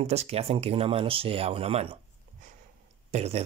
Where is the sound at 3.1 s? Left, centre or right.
Right.